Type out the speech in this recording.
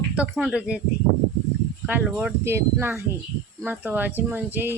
फक्त खोंड देते, कालवड देत नाही. महत्त्वाचे म्हणजे.